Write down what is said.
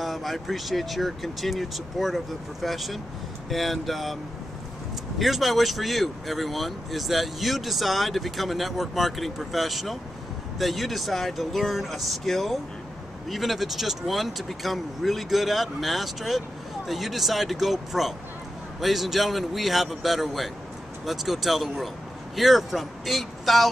I appreciate your continued support of the profession. And here's my wish for you, everyone, is that you decide to become a network marketing professional, that you decide to learn a skill, even if it's just one, to become really good at, master it, that you decide to go pro. Ladies and gentlemen, we have a better way. Let's go tell the world. Here from 8,000.